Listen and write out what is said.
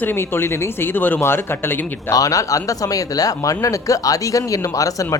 தொழிலினை செய்து வருமாறு கட்டளையும் இட்டார். ஆனால் அந்த சமயத்துல மன்னனுக்கு அதிகன் என்னும் அரசன்